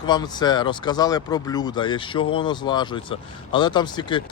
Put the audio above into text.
Вам це, розказали про блюда, і з чого воно злажується. Але там стільки.